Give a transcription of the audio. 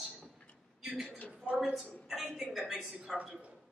You can conform it to anything that makes you comfortable.